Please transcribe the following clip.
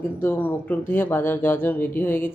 কিন্তু মুখ টুক ধুয়ে বাজার যাওয়ার জন্য রেডি হয়ে গেছি।